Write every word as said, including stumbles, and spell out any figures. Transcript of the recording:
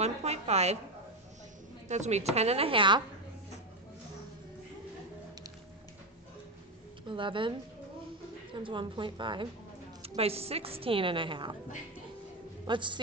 one point five. That's gonna be ten and a half. eleven times one point five by sixteen and a half. Let's see.